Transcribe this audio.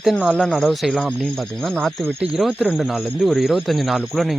எத்தனை நாளில் நடவு செய்யலாம் அப்படின்னு பார்த்தீங்கன்னா நாற்று விட்டு 22 நாள்லேருந்து ஒரு 25 நாளுக்குள்ளே நீங்கள்.